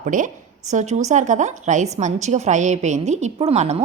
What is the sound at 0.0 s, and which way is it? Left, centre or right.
A woman's voice, right.